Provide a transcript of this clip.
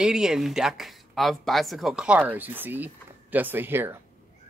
Canadian deck of bicycle cars, you see, just right here.